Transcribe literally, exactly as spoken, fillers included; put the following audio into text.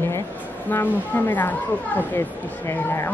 Bunlar muhtemelen çok çok eski şeyler.